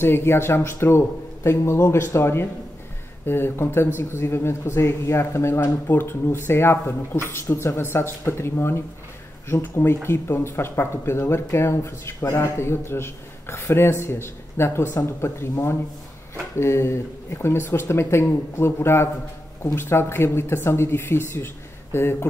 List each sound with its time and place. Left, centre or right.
0.0 s speech: left
10.0 s speech: left